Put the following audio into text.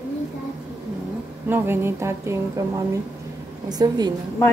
Nu a venit tati încă, mami. O să vină. Mai.